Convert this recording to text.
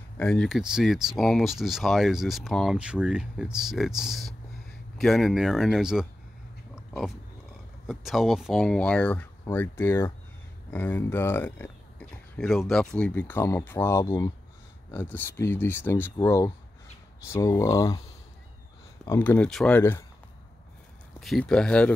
And you could see it's almost as high as this palm tree. It's getting there, and there's a telephone wire right there, and it'll definitely become a problem at the speed these things grow. So I'm gonna try to keep ahead of